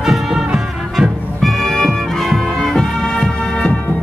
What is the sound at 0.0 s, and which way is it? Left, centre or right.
Music, centre.